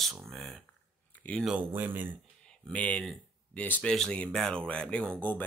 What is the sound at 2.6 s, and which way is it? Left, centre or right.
Speech, centre.